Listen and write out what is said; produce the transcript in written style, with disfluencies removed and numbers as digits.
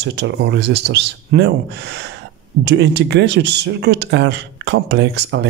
Or resistors. Now, the integrated circuit are complex.